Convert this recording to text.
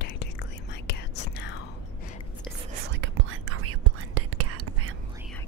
Technically, my cats now. Is this like a blend? Are we a blended cat family? I